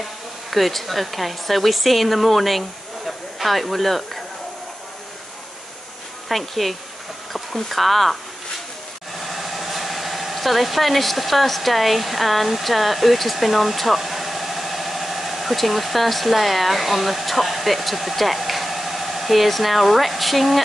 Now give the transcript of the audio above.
Good, okay. So we see in the morning how it will look. Thank you. ขอบคุณค่ะ. So they finished the first day, and Ut has been on top putting the first layer on the top bit of the deck. He is now retching.